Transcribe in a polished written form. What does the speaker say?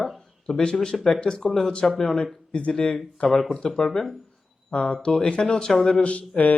তো বেশি বেশি প্র্যাকটিস করলে হচ্ছে আপনি অনেক ইজিলি কভার করতে পারবেন। তো এখানে হচ্ছে আমাদের।